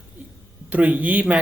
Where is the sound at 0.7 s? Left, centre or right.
Right.